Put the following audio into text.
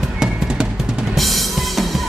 (no speech)